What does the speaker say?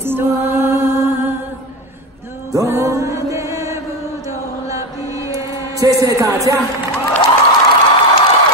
谢谢大家。